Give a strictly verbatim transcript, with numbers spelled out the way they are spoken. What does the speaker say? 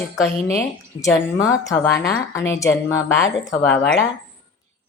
કહીને જન્મ થવાના અને જન્મ બાદ થવાવાળા.